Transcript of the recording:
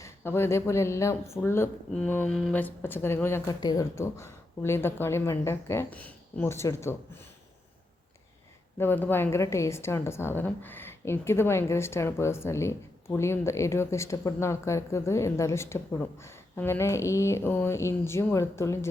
അപ്പോൾ ഇതേപോലെ എല്ലാം ഫുള്ള് പച്ചക്കറികളും ഞാൻ കട്ട് ചെയ്തെടുത്തു. ഉള്ളിയും തക്കാളിയും വെണ്ടയൊക്കെ മുറിച്ചെടുത്തു. ഇതേപോലെ ഭയങ്കര ടേസ്റ്റാണ് കേട്ടോ സാധനം. എനിക്കിത് ഭയങ്കര ഇഷ്ടമാണ് പേഴ്സണലി. പുളിയും എരിവൊക്കെ ഇഷ്ടപ്പെടുന്ന ആൾക്കാർക്ക് ഇത് എന്തായാലും ഇഷ്ടപ്പെടും. അങ്ങനെ ഈ ഇഞ്ചിയും വെളുത്തുള്ളിയും.